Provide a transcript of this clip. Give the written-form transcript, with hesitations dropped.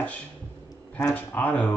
Patch auto.